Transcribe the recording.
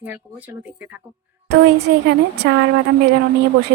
Share করবো, চলো দেখতে থাকো। তো এই যে এখানে চা আর বাদাম ভেজানো নিয়ে বসে।